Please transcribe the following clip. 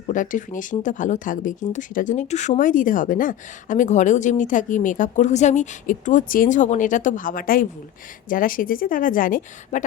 প্রোডাক্টের ফিনিশিং তো ভালো থাকবে, কিন্তু সেটার জন্য একটু সময় দিতে হবে না। আমি ঘরেও যেমনি থাকি, মেকআপ করেও যে আমি একটুও চেঞ্জ হবো না, এটা তো ভাবাটাই ভুল। যারা সেজেছে তারা জানে, বাট।